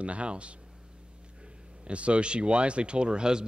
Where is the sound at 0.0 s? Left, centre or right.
Right.